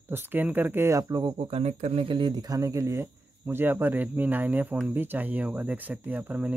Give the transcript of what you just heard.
तो स्कैन करके आप लोगों को कनेक्ट करने के लिए, दिखाने के लिए मुझे यहाँ पर Redmi 9A phone भी चाहिए होगा। देख सकते हैं यहाँ पर मैंने।